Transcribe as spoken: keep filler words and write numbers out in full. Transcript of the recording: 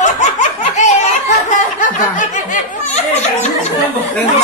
Da.